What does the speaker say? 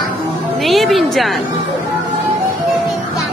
Neye bineceksin?